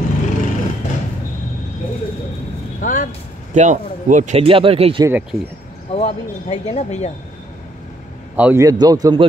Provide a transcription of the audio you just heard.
हाँ। क्यों वो ठेलिया पर कैसे रखी है? वो अभी उठाई ना भैया। और ये दो तुमको।